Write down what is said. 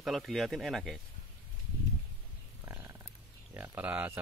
Kalau dilihatin enak guys. Nah, ya para.